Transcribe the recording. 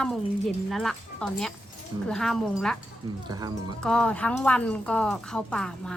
โมงเย็นแล้วล่ะ ตอนเนี้ยคือ5 โมงละ จะ5 โมงละ ก็ทั้งวันก็เข้าป่ามา